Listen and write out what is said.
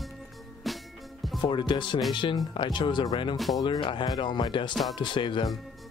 For the destination, I chose a random folder I had on my desktop to save them.